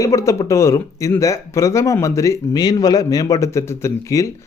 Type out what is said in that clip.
செயல்படுத்தப்பட்டு வரும் இந்த பிரதம மந்திரி மீன்வள மேம்பாட்டு திட்டத்தின் கீழ்.